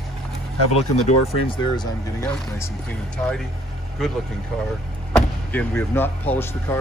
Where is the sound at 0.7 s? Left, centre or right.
Left.